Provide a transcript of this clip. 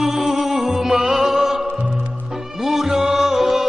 물어.